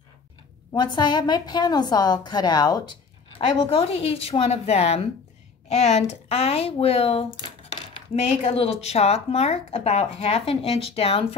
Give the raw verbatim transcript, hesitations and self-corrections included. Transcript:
Once I have my panels all cut out, I will go to each one of them and I will make a little chalk mark about half an inch down from